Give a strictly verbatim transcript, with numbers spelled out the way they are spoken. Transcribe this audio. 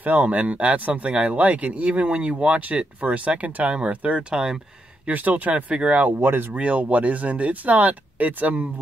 Film, and that's something I like. And even when you watch it for a second time or a third time, you're still trying to figure out what is real, what isn't. It's not, it's a